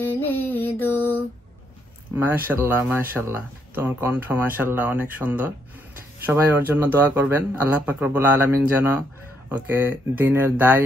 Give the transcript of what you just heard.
दो। মাশাআল্লাহ মাশাআল্লাহ, তোমার কণ্ঠ মাশাআল্লাহ অনেক সুন্দর। সবাই ওর জন্য দোয়া করবেন, আল্লাহ পাক রব্বুল আলামিন যেন ওকে দ্বীনের দায়ী।